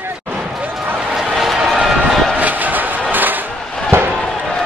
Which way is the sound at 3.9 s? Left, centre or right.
Right.